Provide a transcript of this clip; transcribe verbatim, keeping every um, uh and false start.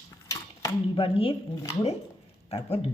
পুলি বানিয়ে পুর ভরে তারপর।